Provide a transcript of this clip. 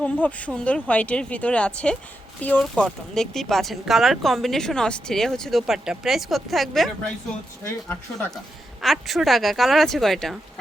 সম্ভব সুন্দর হোয়াইটের ভিতরে আছে, পিওর কটন, দেখতেই পাচ্ছেন কালার কম্বিনেশন অস্থির। এ হচ্ছে দোপাট্টা। প্রাইস কত থাকবে? এটার প্রাইস হচ্ছে 800 টাকা। 800 টাকা। কালার আছে কয়টা?